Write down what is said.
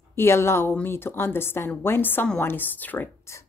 He allowed me to understand when someone is strict.